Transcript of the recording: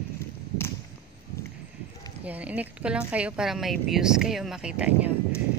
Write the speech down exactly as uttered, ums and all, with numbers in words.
Yan, inikot ko lang kayo para may views kayo, makita nyo.